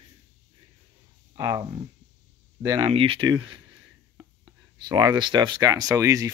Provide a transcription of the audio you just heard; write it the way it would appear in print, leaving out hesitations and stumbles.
than I'm used to. So a lot of this stuff's gotten so easy.